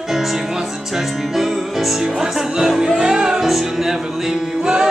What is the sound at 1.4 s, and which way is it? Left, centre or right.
Music, centre.